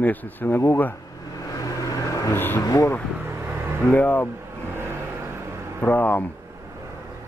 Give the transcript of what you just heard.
Кнессет синагога. Сбор для Авраам.